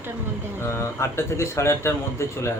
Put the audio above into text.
8টা থেকে 8:30টার মধ্যে চলে।